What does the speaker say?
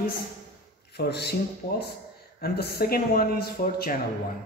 Is for sync pulse and the second one is for channel 1.